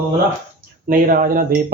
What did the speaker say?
నీరాజన దీప.